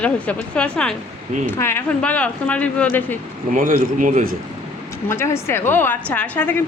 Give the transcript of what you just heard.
হয়েছে, বুঝতে পারছেন? হ্যাঁ, এখন বলো তোমার রিভিউ দেখি। মজা হয়েছে, খুব মজা হয়েছে। মজা হয়েছে। ও আচ্ছা, আর সাথে কিন্তু।